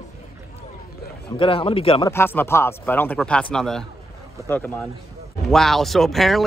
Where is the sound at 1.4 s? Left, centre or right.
Centre.